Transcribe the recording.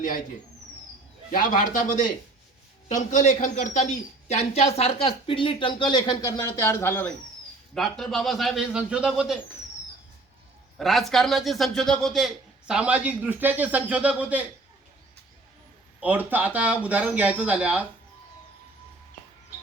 लिहायचे. या भारतामध्ये टंकलेखन करताना त्यांच्यासारखा स्पीडली टंकलेखन करणारा तयार झाला नाही. डॉक्टर बाबासाहेब हे संशोधक होते, राजकारणाचे संशोधक होते, सामाजिक दृष्ट्याचे संशोधक होते. अर्थ आता उदाहरण घ्यायचं झाल्यास.